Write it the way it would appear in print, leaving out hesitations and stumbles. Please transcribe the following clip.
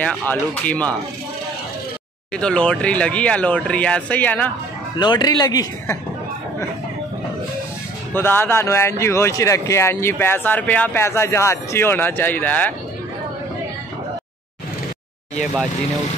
आलू कीमा। तो लॉटरी लगी है, लॉटरी ऐसे ही है ना, लॉटरी लगी। खुदा थानू इंज ही खुश रखे, इंज ही पैसा रुपया पैसा जहाज ही होना चाहिए। ये बाजी ने।